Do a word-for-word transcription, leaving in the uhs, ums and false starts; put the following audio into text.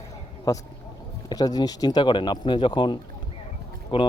First একটা জিনিস চিন্তা করেন, আপনি যখন কোনো।